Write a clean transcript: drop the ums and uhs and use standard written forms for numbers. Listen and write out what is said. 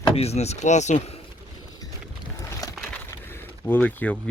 Бізнес-класу. Великий.